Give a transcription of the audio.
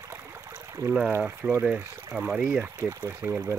Unas flores amarillas que pues en el verano.